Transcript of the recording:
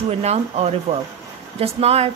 To a noun or a verb. Just now I have